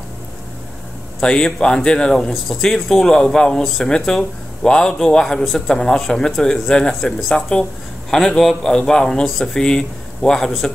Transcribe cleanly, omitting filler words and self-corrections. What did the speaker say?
طيب عندنا لو مستطيل طوله 4.5 متر وعرضه 1.6 متر، إزاي نحسب مساحته؟ هنضرب 4.5 في 1.6.